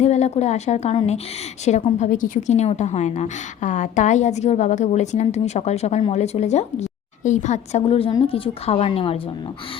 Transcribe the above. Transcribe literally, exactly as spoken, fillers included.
সন্ধেবেলা করে আসার কারণে সেরকমভাবে কিছু কিনে ওঠা হয় না। তাই আজকে ওর বাবাকে বলেছিলাম, তুমি সকাল সকাল মলে চলে যাও এই বাচ্চাগুলোর জন্য কিছু খাবার নেওয়ার জন্য।